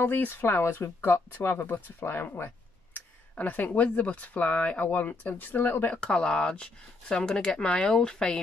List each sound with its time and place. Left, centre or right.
0.0 s speech: left
3.3 s speech: left
5.9 s speech: centre